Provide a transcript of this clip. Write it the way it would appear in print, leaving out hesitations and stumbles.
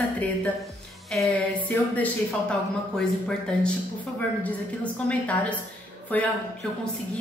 Treta. Se eu deixei faltar alguma coisa importante, por favor, me diz aqui nos comentários. Foi algo que eu consegui.